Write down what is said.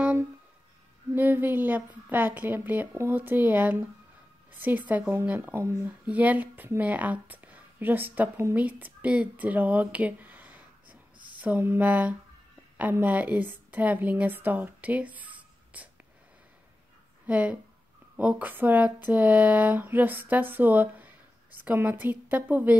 Nu vill jag verkligen bli återigen sista gången om hjälp med att rösta på mitt bidrag som är med i tävlingen Startist. Och för att rösta så ska man titta på